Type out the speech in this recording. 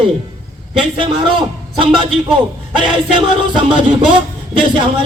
कैसे मारो संभाजी को? अरे ऐसे मारो संभाजी को जैसे हमारे.